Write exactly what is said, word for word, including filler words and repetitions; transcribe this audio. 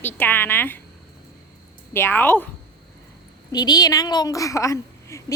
ติกานะ เดี๋ยว ดีดีนั่งลงก่อน